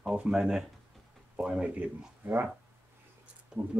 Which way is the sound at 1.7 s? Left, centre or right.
Right.